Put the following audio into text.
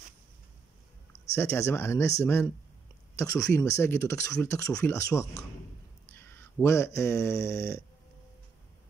سيأتي على الناس زمان تكثر فيه المساجد وتكثر فيه الأسواق. و